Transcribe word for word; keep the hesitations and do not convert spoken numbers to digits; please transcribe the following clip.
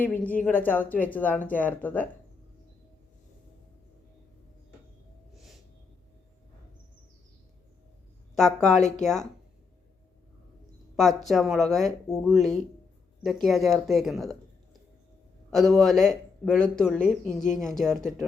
ഇഞ്ചിയും കൂടെ ചതച്ച് വെച്ചതാണ് ചേർത്തത്. തക്കാളിക്ക, പച്ചമുളക്, ഉള്ളി ഇതൊക്കെയാണ് ചേർത്തേക്കുന്നത്. അതുപോലെ വെളുത്തുള്ളി ഇഞ്ചിയും ഞാൻ ചേർത്തിട്ടുണ്ട്.